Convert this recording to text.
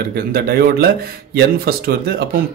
இருக்குது. இந்த டயோடில் என் ஃபஸ்ட் வருது, அப்போ.